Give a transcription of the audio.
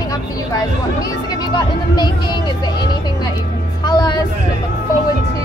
Up for you guys? What music have you got in the making? Is there anything that you can tell us to look forward to?